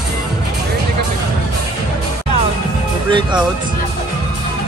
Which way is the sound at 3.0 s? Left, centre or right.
Centre.